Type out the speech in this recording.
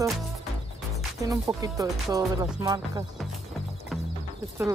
Tiene un poquito de todo de las marcas. Esta es